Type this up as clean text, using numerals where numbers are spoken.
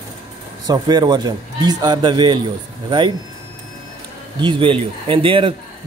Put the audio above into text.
Software version. These are the values, right? These values, and there.